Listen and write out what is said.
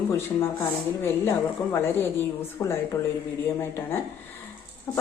പുരുഷന്മാർക്കാണെങ്കിലും എല്ലാവർക്കും വളരെയധികം യൂസ്ഫുൾ ആയിട്ടുള്ള ഒരു വീഡിയോയുമായിട്ടാണ്. അപ്പോൾ